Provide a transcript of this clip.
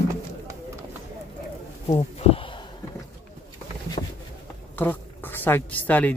Xo'p. 48 talik.